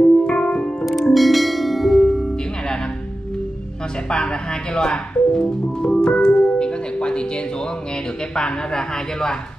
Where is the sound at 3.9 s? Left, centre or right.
Left.